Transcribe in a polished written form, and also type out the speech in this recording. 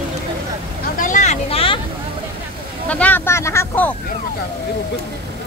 เอาได้ล่านี่นะ ดาด้าบ้านนะคะโคก